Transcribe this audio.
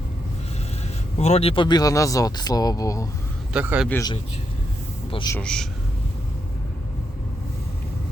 Вроде побігла назад, слава Богу. Та хай біжить. Бо що ж.